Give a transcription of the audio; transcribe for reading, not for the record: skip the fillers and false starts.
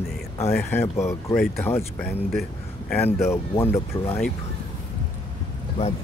I have a great husband and a wonderful life, but